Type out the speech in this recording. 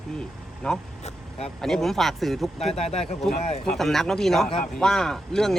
พี่เนาะ ครับ อันนี้ผมฝากสื่อทุก ได้ได้ได้ครับผม ทุก ได้ ทุกสำนักเนาะพี่เนาะ ครับ ว่าเรื่อง